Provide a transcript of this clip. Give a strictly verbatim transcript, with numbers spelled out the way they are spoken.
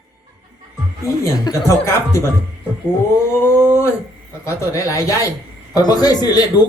อีหยังกระเท่ากับติบัดนี้โอ้ย ขอตัวหลายๆยายข่อยบ่เคยซื้อเลขดู